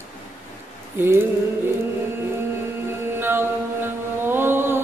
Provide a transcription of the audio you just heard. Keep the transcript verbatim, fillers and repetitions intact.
إن الله.